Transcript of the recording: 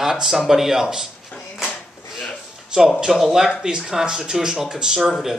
Not somebody else. Amen. Yes. So to elect these constitutional conservatives.